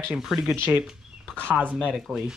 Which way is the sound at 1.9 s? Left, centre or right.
Centre.